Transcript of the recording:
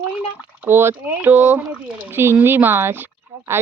কত চিংড়ি মাছ। আর।